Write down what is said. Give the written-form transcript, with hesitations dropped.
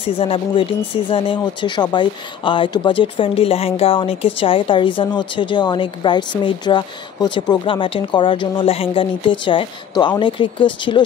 Season এবং wedding সিজনে হচ্ছে সবাই একটু বাজেট ফ্রেন্ডলি লেহেঙ্গা অনেকে চায়। তার রিজন হচ্ছে যে অনেক ব্রাইডসমেইডরা হচ্ছে প্রোগ্রাম অ্যাটেন্ড করার জন্য লেহেঙ্গা নিতে চায়। তো অনেক রিকোয়েস্ট ছিল।